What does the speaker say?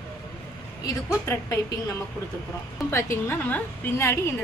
இதுக்கும் thread piping நம்ம கொடுத்துருக்குறோம். பார்த்தீங்கன்னா நம்ம பின்னாடி இந்த